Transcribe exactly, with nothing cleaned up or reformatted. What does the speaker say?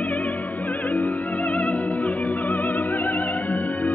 (no speech)